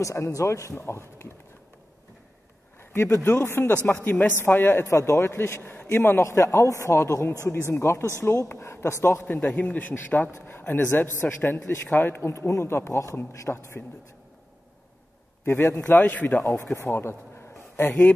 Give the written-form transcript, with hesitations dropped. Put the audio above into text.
Es einen solchen Ort gibt. Wir bedürfen, das macht die Messfeier etwa deutlich, immer noch der Aufforderung zu diesem Gotteslob, das dort in der himmlischen Stadt eine Selbstverständlichkeit und ununterbrochen stattfindet. Wir werden gleich wieder aufgefordert: Erhebe